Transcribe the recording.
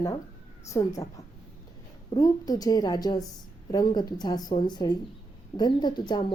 नाव सोनचाफा. रूप तुझे राजस, रंग तुझा सोनसळी, गंध तुझा.